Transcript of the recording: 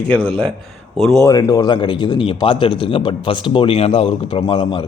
கிடைக்கிறதில்ல. ஒரு ஓவர் ரெண்டு ஓவர் தான் கிடைக்கிது. நீங்கள் பார்த்து எடுத்துங்க. பட் ஃபஸ்ட் பவுலிங்காக இருந்தால் அவருக்கு பிரமாதமாக இருக்குது.